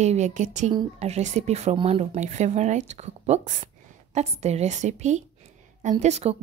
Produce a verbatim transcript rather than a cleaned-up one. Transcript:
We are getting a recipe from one of my favorite cookbooks. That's the recipe. And this cookbook